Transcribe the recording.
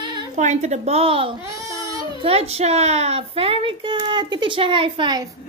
Point to the ball. Good job. Very good. Give teacher a high five.